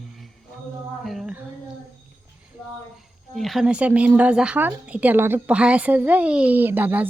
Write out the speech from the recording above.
আৰু এইখন হৈছে মেইন দৰ্জাখন। এতিয়া ল'ৰাটোক পঢ়াই আছে যে এই দাদা।